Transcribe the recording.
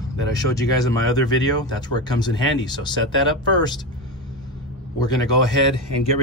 that I showed you guys in my other video. That's where it comes in handy. So set that up first. We're gonna go ahead and get